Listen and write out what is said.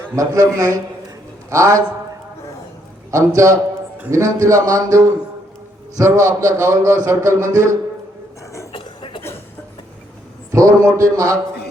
मतलब नाही. आज आमच्या विनंतीला मान देऊन सर्व आपल्या कावलगाव सर्कलमधील थोर मोठे.